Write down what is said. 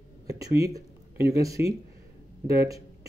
a tweak, and you can see that